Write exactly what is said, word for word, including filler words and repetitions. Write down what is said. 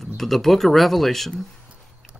The book of Revelation.